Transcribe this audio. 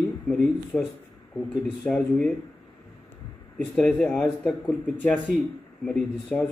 मरीज स्वस्थ होकर डिस्चार्ज हुए। इस तरह से आज तक कुल 85 मरीज डिस्चार्ज।